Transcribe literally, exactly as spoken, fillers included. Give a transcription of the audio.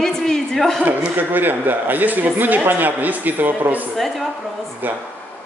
Видео. Ну, как вариант, да. А если вот, ну, непонятно, есть какие-то вопросы? Записать вопрос. Да.